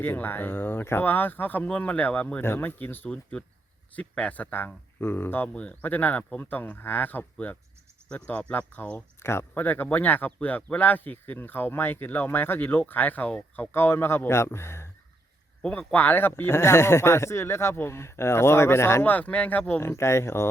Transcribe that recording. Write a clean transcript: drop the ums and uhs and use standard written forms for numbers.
เลี้ยงหลาย อ๋อครับ เพราะว่าเขาคำนวณมาแล้วว่ามื้อหนึงมันกิน 0.18 สตางค์ อืม ต่อมื้อเพราะฉะนั้นอะผมต้องหาข้าวเปลือกเพื่อตอบรับเขา ครับ เพราะแต่กับบ่ยากข้าวเปลือกเวลาสิขึ้นเขาไม่ขึ้นเราไม่เขาสิโละขายเขาเก่าแม่นบ่ครับผม ครับ ผมก็กวาดเลยครับปีมยางก็กวาดซื้อเลยครับผม เออว่าไปเป็นอาหาร 200แม่นครับผม อาหารไก่อ๋อ